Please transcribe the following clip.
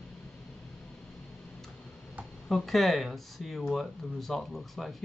Okay, let's see what the result looks like.